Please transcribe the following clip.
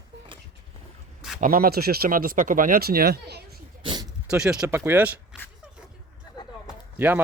A mama coś jeszcze ma do spakowania, czy nie? Coś jeszcze pakujesz? Ja mam.